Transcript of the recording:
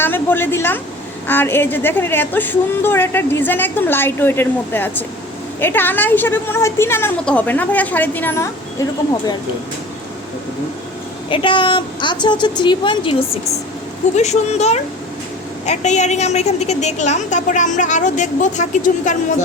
আমি বলে দিলাম। আর এই যে দেখেন, এটা এত সুন্দর একটা ডিজাইন, একদম লাইট ওয়েটের মধ্যে আছে। এটা আনা হিসাবে মনে হয় 3 আনার মতো হবে না ভাইয়া? 3.5 আনা এরকম হবে আর কি। এটা আছে হচ্ছে 3.06। খুবই সুন্দর একটা ইয়ারিং আমরা এখান থেকে দেখলাম। তারপরে আমরা আরও দেখবো থাকি ঝুমকার মধ্যে।